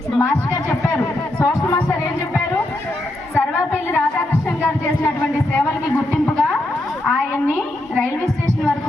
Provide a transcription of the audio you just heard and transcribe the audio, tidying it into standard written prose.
Master గారు చెప్పారు, social master ఏం చెప్పారు? సర్వేపల్లి రాధాకృష్ణన్ గారు చేసినటువంటి సేవలకి గుర్తింపుగా ఆయన్ని రైల్వే స్టేషన్ వరకు.